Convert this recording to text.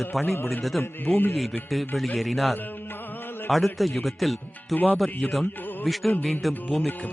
பணி முடிந்ததும் பூமியை விட்டு வெளியேறினார். அடுத்த யுகத்தில் துவாபர் யுகம் விஷ்ணு மீண்டும் பூமிக்கு.